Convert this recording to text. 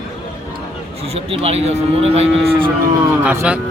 66-র বাড়ি যাচ্ছে মোরে ভাই বলে 66। আচ্ছা।